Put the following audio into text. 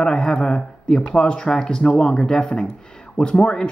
I have the applause track is no longer deafening. What's more